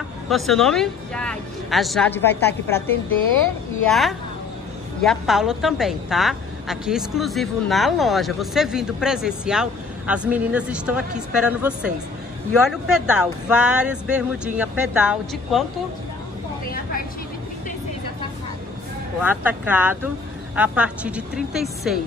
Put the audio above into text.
Qual é o seu nome? Jade. A Jade vai estar aqui para atender e a Paula também, tá? Aqui exclusivo na loja. Você vindo presencial, as meninas estão aqui esperando vocês. E olha o pedal, várias bermudinhas pedal de quanto? Tem a partir de 36 atacado. O atacado a partir de 36.